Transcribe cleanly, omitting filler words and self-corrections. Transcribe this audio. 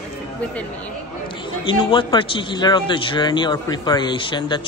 within me. In what particular of the journey or preparation that